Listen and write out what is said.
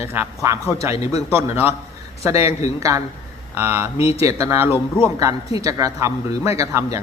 นะครับความเข้าใจในเบื้องต้นนะเนาะแสดงถึงการ มีเจตนารมณ์ร่วมกันที่จะกระทำหรือไม่กระทำอย่าง